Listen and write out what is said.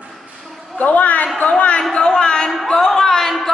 Go on, go on, go on, go on, go.